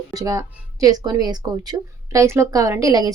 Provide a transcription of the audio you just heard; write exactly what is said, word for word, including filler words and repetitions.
మంచిగా చేసుకొని వేసుకోవచ్చు. రైస్లోకి కావాలంటే ఇలాగే.